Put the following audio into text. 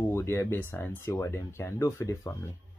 Do their best and see what dem can do fi di family.